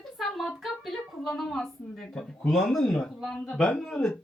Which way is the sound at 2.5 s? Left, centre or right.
Centre.